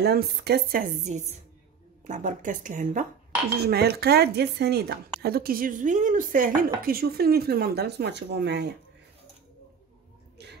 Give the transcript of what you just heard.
على نص كاس تاع الزيت، نعبر بكاس العنبه، جوج معالق ديال سنيده. هادو كيجيو زوينين وساهلين وكيجيو فنين في المنظر، نتوما تشوفوهم معايا.